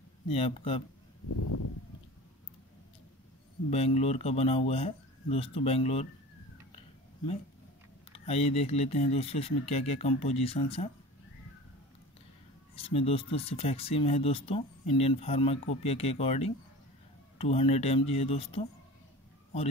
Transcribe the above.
ये आपका बेंगलोर का बना हुआ है दोस्तों, बेंगलोर में। आइए देख लेते हैं दोस्तों इसमें क्या क्या कंपोजिशंस हैं। इसमें दोस्तों सिफेक्सिम है दोस्तों, इंडियन फार्माकोपिया के अकॉर्डिंग 200 mg है दोस्तों। और।